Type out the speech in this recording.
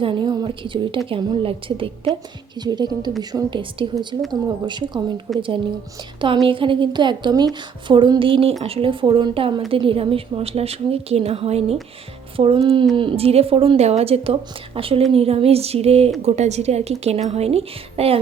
জানিও আমার খিচুড়িটা কেমন লাগছে দেখতে। খিচুড়িটা কিন্তু ভীষণ টেস্টি হয়েছিল, তোমরা অবশ্যই কমেন্ট করে জানিও। তো আমি এখানে কিন্তু একদমই ফোড়ন দিইনি, আসলে ফোড়নটা আমাদের নিরামিষ মশলার সঙ্গে কেনা হয়নি। ফোড়ন জিরে ফোড়ন দেওয়া যেত, আসলে নিরামিষ জিরে গোটা জিরে আর কি কেনা হয়নি, তাই আমি।